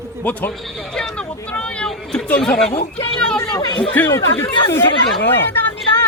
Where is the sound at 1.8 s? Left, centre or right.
Centre.